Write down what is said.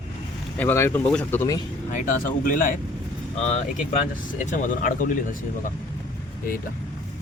हे बघा, इथून बघू शकता तुम्ही, हा इटा असा उगलेला आहे. एक एक ब्रांच याच्यामधून अडकवलेली आहे अशी. हे बघा, हे इटा.